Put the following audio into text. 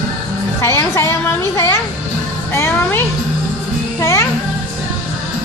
Sayang, sayang mami, sayang. Sayang mami. Sayang.